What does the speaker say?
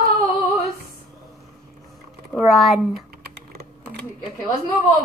Run. Okay, let's move over.